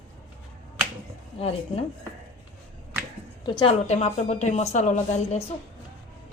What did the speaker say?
આ રીતના. તો ચાલો, તેમાં આપણે બધો મસાલો લગાડી લેશું.